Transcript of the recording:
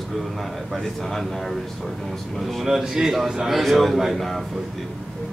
School, now, by this time I already started doing some other shit. Doing other shit. It's already over So it's like, nah, fuck that.